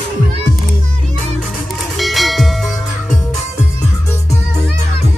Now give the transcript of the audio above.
(no speech)